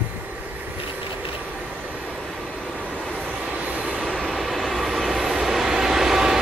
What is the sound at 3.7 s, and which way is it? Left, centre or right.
Train, right.